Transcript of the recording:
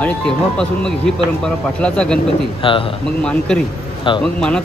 आणि तेव्हापासून मग ही परंपरा पाटलाचा गणपती, मग मानकरी, मग मानाचा.